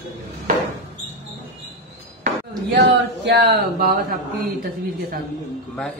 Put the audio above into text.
भैया, और क्या बाबा साहब की तस्वीर के साथ? मैं।